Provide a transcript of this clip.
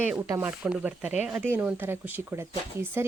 ಊಟ ಮಾಡಿಕೊಂಡು ಬರ್ತಾರೆ. ಅದೇನೋ ಒಂಥರ ಖುಷಿ ಕೊಡುತ್ತೆ. ಈ ಸರಿ.